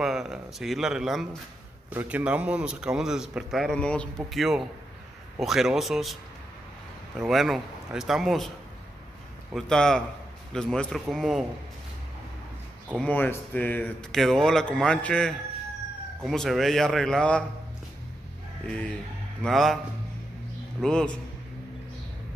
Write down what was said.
Para seguirla arreglando. Pero aquí andamos, nos acabamos de despertar, andamos un poquillo ojerosos. Pero bueno, ahí estamos. Ahorita les muestro cómo quedó la Comanche, cómo se ve ya arreglada. Y nada, saludos.